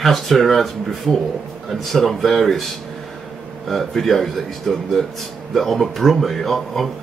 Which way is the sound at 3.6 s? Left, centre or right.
Centre.